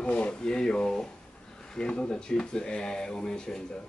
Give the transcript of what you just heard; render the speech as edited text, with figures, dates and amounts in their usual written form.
后也有演奏的曲子，我们选择。